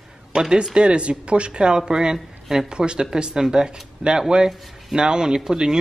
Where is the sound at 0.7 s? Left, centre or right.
Right.